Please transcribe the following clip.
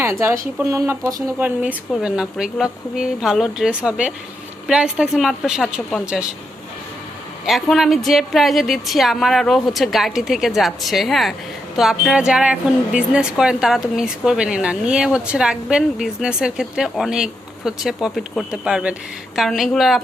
হ্যাঁ, যারা শিপন ওড়না পছন্দ করেন মিস করবেন না, এগুলো খুবই ভালো ড্রেস হবে। প্রাইস থাকছে মাত্র 750। এখন আমি যে প্রাইজে দিচ্ছি আমার আরও হচ্ছে গাড়ি থেকে যাচ্ছে। হ্যাঁ, তো আপনারা যারা এখন বিজনেস করেন তারা তো মিস করবেনই না, নিয়ে হচ্ছে রাখবেন, বিজনেসের ক্ষেত্রে অনেক হচ্ছে প্রফিট করতে পারবেন, কারণ এগুলো।